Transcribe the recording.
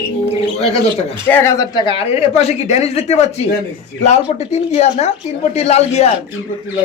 1000 টাকা। 1000 টাকা। আর এর পাশে কি ড্যানিশ দেখতে পাচ্ছি? ড্যানিশ, জি। লাল পট্টি তিন গিয়ার না? তিন পট্টি লাল গিয়ার। তিন পট্টি।